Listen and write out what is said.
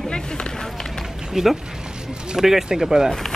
I like this couch. You do? What do you guys think about that?